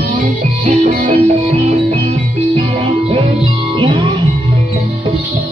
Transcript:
Ya.